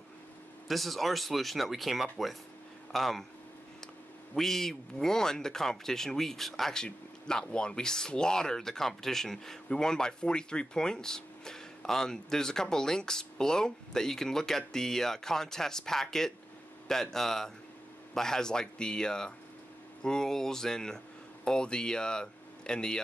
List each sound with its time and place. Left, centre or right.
0.7 s speech: centre
4.4 s speech: centre